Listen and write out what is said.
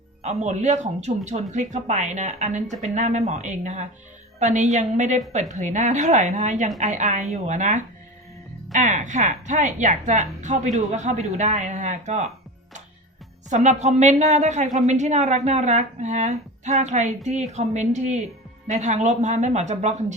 เอาโหมดเลือกของชุมชนคลิกเข้าไปนะ อันนั้นจะเป็นหน้าแม่หมอเองนะคะ ตอนนี้ยังไม่ได้เปิดเผยหน้าเท่าไหร่นะคะ ยังอายๆอยู่นะ ค่ะ ถ้าอยากจะเข้าไปดูก็เข้าไปดูได้นะคะ ก็ สำหรับคอมเมนต์นะถ้าใครคอมเมนต์ที่น่ารักน่ารักนะคะถ้าใครที่คอมเมนต์ที่ในทางลบนะคะแม่หมอจะบล็อกทันที